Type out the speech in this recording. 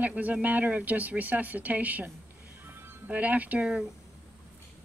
It was a matter of just resuscitation. But after